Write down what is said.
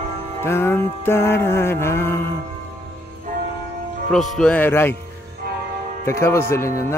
Тан-тарара. Просто е рай. Такава зеленина.